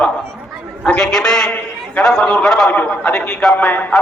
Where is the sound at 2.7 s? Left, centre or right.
Left.